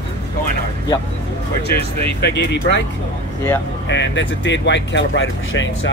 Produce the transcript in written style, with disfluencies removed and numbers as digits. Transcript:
Dyno. Yep. Which is the big eddy brake. Yeah. And that's a dead weight calibrated machine. So.